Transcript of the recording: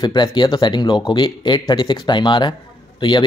फिर प्रेस किया तो सेटिंग लॉक होगी। 8:36 टाइम आ रहा है, तो ये अभी।